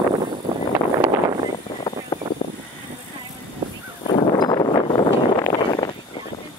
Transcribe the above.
In which islands will be going.